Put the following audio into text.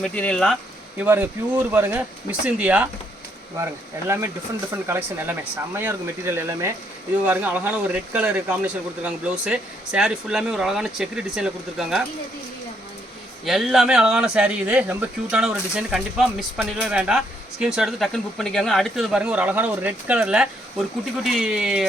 மெட்டீரியல்லாம். இது பாருங்க, பியூர் பாருங்க, மிஸ் இந்தியா பாருங்க. எல்லாமே different different collection, எல்லாமே செம்மையாக இருக்கும் மெட்டீரியல் எல்லாமே. இது பாருங்க, அழகான ஒரு red colour combination கொடுத்துருக்காங்க ப்ளவுஸு. சாரி ஃபுல்லாமே ஒரு அழகான செக்குடு டிசைனில் கொடுத்துருக்காங்க. எல்லாமே அழகான saree இது. ரொம்ப க்யூட்டான ஒரு டிசைன். கண்டிப்பாக மிஸ் பண்ணிடவே வேண்டாம். ஸ்க்ரீன்ஷாட் எடுத்து டக்குன்னு புக் பண்ணிக்கோங்க. அடுத்தது பாருங்க, ஒரு அழகான ஒரு ரெட் கலரில் ஒரு குட்டி குட்டி.